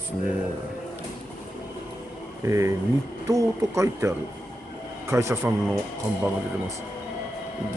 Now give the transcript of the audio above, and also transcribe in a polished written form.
すね。日東と書いてある会社さんの看板が出てます。